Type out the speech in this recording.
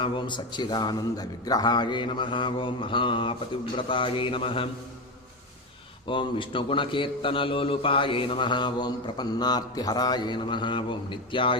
ఓం సచ్చిదానంద విగ్రహాయై నమః. ఓం మహాపతివ్రతాయై నమః. ఓం విష్ణుగుణకీర్తనలోలుపాయై నమః. ఓం ప్రపన్నార్తిహరాయై నమః. ఓం నిత్యాయ.